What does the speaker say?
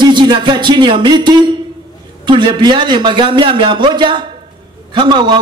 Jiji nakaa chini ya miti, tulipiane magamia 100 kama.